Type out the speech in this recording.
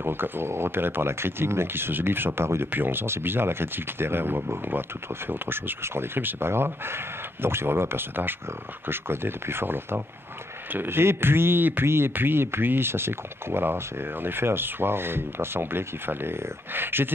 Repéré par la critique, bien que ce livre soit paru depuis 11 ans. C'est bizarre, la critique littéraire voit tout à fait autre chose que ce qu'on écrit, mais c'est pas grave. Donc c'est vraiment un personnage que je connais depuis fort longtemps. Et puis, ça c'est voilà, c'est en effet un soir, il m'a semblé qu'il fallait. J'étais